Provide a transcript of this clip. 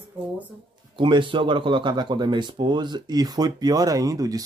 Começou agora a colocar na conta da minha esposa e foi pior ainda o